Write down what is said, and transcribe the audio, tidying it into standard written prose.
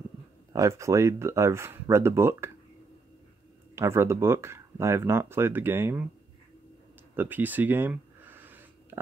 I've read the book. I have not played the game, the PC game.